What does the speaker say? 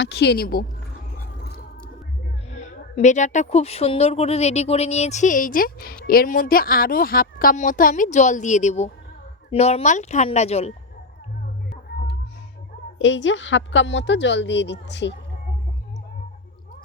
মাখিয়ে নেব। বেটারটা খুব সুন্দর করে রেডি করে নিয়েছি। এই যে এর মধ্যে আরও হাফ কাপ মতো আমি জল দিয়ে দেব, নর্মাল ঠান্ডা জল। এই যে হাফ কাপ মতো জল দিয়ে দিচ্ছি।